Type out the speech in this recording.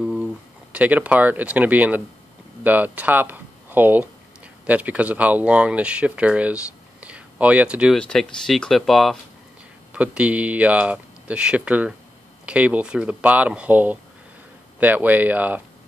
Take it apart. It's going to be in the top hole. That's because of how long this shifter is. All you have to do is take the C-clip off, put the shifter cable through the bottom hole. That way